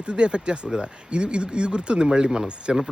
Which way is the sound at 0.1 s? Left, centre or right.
Right.